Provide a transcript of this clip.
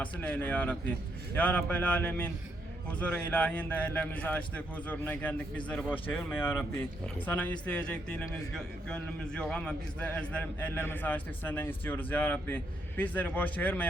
Hasıl eyle ya Rabbi. Ya Rabbel Alemin, huzuru ilahinde ellerimizi açtık, huzuruna geldik, bizleri boş çevirme ya Rabbi. Sana isteyecek dilimiz, gönlümüz yok ama biz de ellerimizi açtık, senden istiyoruz ya Rabbi. Bizleri boş çevirme.